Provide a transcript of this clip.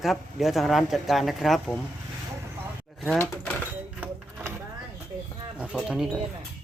ครับ เดี๋ยวทางร้านจัดการนะครับผม ครับ ขอทางนี้ด้วย